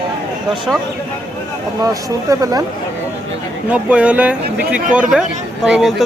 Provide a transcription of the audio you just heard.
দর্শক আপনারা শুনতে পেলেন, 90 হলে বিক্রি করবে, তবে বলতে।